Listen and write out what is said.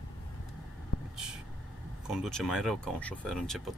Deci conduce mai rău ca un șofer începător.